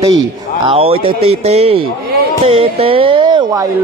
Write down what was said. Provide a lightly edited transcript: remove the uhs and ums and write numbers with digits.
ទីឲ្យទៅទីទេទេទេវាយ។